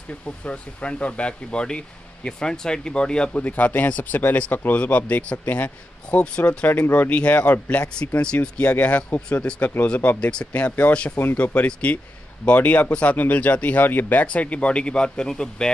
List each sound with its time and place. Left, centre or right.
0.5 s speech: left
3.3 s speech: left
6.7 s speech: left
14.2 s speech: left